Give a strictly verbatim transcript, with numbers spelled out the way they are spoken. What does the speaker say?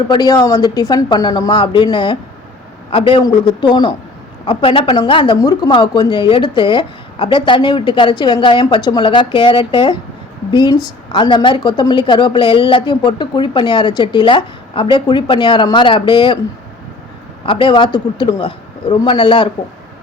மறுபடியும் வந்து டிஃபன் பண்ணணுமா அப்படின்னு அப்படியே உங்களுக்கு தோணும். அப்போ என்ன பண்ணுங்க, அந்த முறுக்கு மாவை கொஞ்சம் எடுத்து அப்படியே தண்ணி விட்டு கரைச்சி வெங்காயம், பச்சை மிளகா, கேரட்டு, பீன்ஸ், அந்த மாதிரி கொத்தமல்லி, கருவேப்பிலை எல்லாத்தையும் போட்டு குழி பணியார சட்டியில் அப்படியே குழி பணியாரம் மாதிரி அப்படியே அப்படியே வாத்து கொடுத்துடுங்க. ரொம்ப நல்லாயிருக்கும்.